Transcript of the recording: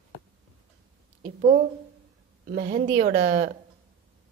இப்போது மெஹந்தியோட.